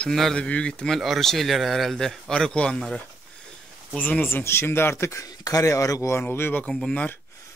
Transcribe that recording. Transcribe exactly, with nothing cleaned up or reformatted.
Şunlar da büyük ihtimal arı şeyleri herhalde. Arı kovanları. Uzun uzun. Şimdi artık kare arı kovan oluyor. Bakın bunlar.